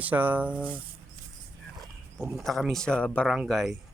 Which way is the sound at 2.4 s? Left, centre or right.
Centre.